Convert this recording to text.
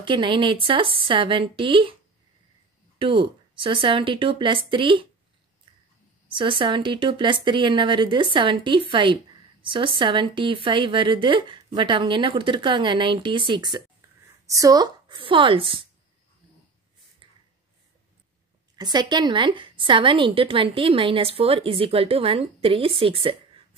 Okay, 9 8s are 72. So 72 plus 3. So 72 plus 3 என்ன வருது? 75. So 75 வருது. But அவங்க என்ன கொடுத்துருக்காங்க? 96. So false. Second one, 7 into 20 minus 4 is equal to 136.